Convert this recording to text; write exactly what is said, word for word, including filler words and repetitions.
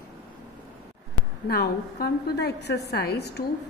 Now come to the exercise two.